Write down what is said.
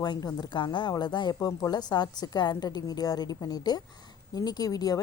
வாங்கிட்டு வந்திருக்காங்க. அவ்வளோதான். எப்பவும் போல் ஷார்ட்ஸுக்கு handwriting video ready பண்ணிவிட்டு இன்றைக்கி வீடியோவை.